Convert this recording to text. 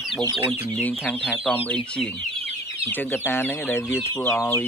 បងប្អូនជំនាញខាងថែទាំអីជាង។ អញ្ចឹងកត្តាហ្នឹងដែលវាធ្វើឲ្យ